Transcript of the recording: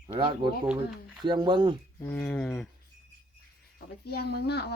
ลาดบทตัวเสียงเบิ่ง อืม เอาไปเสี่ยงเมืองเนาะ